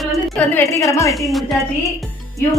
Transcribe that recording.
வந்து வெற்றிகரமா வெட்டி முடிச்சாச்சு. இவங்க.